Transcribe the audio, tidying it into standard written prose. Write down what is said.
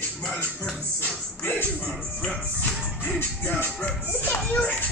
Miley Percocet, big Molly represent, gotta represent.